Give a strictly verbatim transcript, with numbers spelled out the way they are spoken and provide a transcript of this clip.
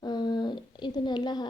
ಇದನ್ನೆಲ್ಲ.